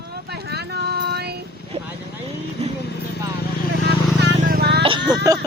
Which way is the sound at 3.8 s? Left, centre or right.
Right.